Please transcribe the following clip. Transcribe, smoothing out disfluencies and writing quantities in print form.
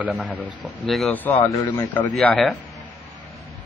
लेना है दोस्तों। देखिए दोस्तों ऑलरेडी मैं कर दिया है।